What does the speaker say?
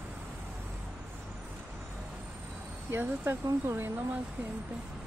Ya se está concurriendo más gente.